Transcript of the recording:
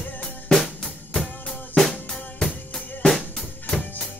떨어진 날개에.